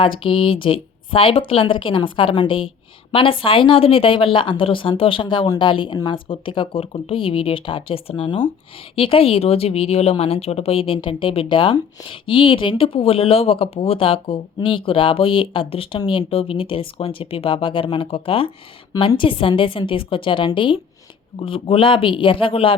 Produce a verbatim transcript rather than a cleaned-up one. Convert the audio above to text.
రాజుకి జై. సాయి భక్తులందరికీ నమస్కారం అండి. మన సాయినాథుని దయ వల్ల అందరూ సంతోషంగా ఉండాలి అని మనస్ఫూర్తిగా కోరుకుంటూ ఈ వీడియో స్టార్ట్ చేస్తున్నాను. ఇక ఈరోజు వీడియోలో మనం చూడబోయేది ఏంటంటే, బిడ్డ, ఈ రెండు పువ్వులలో ఒక పువ్వు తాకు, నీకు రాబోయే అదృష్టం ఏంటో విని తెలుసుకో అని చెప్పి బాబాగారు మనకు ఒక మంచి సందేశం తీసుకొచ్చారండి. గులాబీ, ఎర్ర గులాబీ.